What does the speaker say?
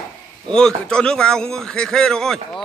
Ôi, cho nước vào, không khê khê rồi.